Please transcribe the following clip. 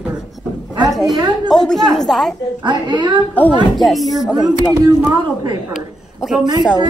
At the end of the Oh, we can use that? I am Oh, yes. your Okay, let's go. new model paper. Okay, so make sure.